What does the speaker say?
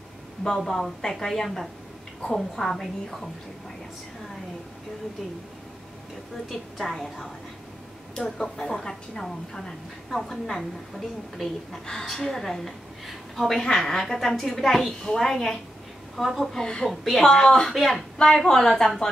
เบาๆ แต่ก็ยังแบบคงความไอ้นี่ของตัวเองไว้อะ ใช่ก็คือดีก็คือจิตใจเราอะนะโดนตกไปแล้ว โฟกัสที่น้องเท่านั้น น้องคนนั้นนะคนที่ฉันกรี๊ดนะชื่ออะไรนะพอไปหาก็จำชื่อไม่ได้อีกเพราะว่าไง เพราะว่าพอผมเปลี่ยน พอ นะเปลี่ยน ไม่พอเราจำตอน